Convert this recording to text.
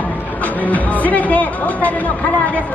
すべてトータルのカラーです。